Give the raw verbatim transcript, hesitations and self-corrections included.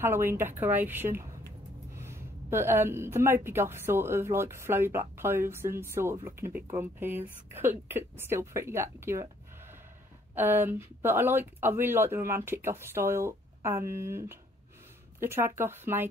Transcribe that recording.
Halloween decoration. But um, the mopey goth sort of like flowy black clothes and sort of looking a bit grumpy is still pretty accurate. Um, but I like, I really like the romantic goth style, and the trad goth makeup.